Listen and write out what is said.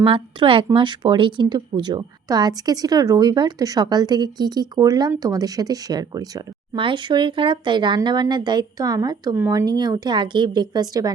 মাত্র এক মাস পরেই কিন্তু পুজো। তো আজকে ছিল রবিবার, তো সকাল থেকে কি কি করলাম তোমাদের সাথে শেয়ার করি চলো। মায়ের শরীর খারাপ, তাই রান্না বান্নার দায়িত্ব আমার। তো মর্নিংয়ে উঠে আগেই ব্রেকফাস্টে।